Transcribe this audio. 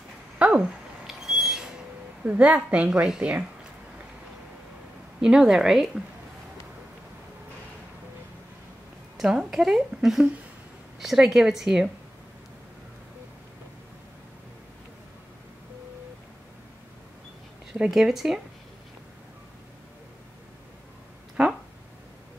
Oh, that thing right there. You know that, right? Don't get it? Should I give it to you? Should I give it to you? Huh?